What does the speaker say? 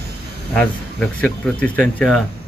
आज रक्षक प्रतिष्ठानच्या.